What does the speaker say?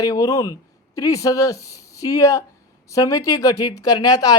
वरून त्रिसदस्यीय समिती गठीत करण्यात आली.